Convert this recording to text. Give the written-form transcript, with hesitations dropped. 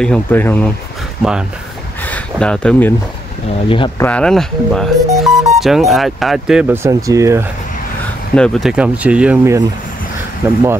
ក្នុងព្រៃក្នុងនោះបានដើរទៅមានយើងហាត់ប្រាណណាបាទអញ្ចឹងអាចទេបើសិនជានៅប្រទេសកម្ពុជាយើងមានតំបន់។